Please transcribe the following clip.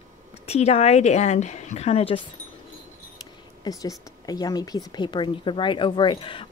Tea dyed and kind of just, it's just a yummy piece of paper, and you could write over it.